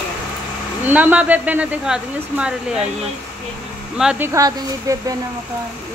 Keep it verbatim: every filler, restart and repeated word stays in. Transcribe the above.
ना मैं बेबे ने दिखा दूंगी, इस मारे ले आई मैं। मैं दिखा दूंगी बेबे ने मकान।